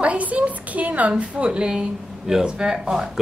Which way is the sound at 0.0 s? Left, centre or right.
Right.